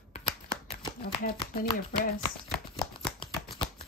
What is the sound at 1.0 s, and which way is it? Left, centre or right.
Speech, left.